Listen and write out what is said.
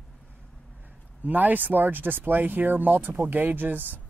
Nice large display here, multiple gauges.